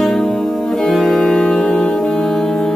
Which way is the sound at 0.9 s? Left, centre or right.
Centre.